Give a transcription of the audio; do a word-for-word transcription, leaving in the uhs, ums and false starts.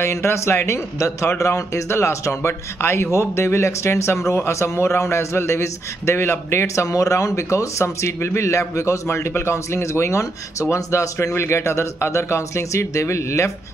Intra sliding, the third round is the last round, but I hope they will extend some row, uh, some more round as well. They will they will update some more round because some seat will be left because multiple counseling is going on. So once the student will get other other counseling seat, they will left.